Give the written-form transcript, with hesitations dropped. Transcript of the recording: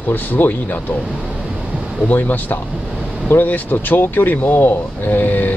これすごいいいなと思いました。これですと長距離も、